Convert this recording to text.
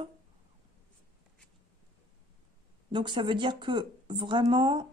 Donc, ça veut dire que vraiment,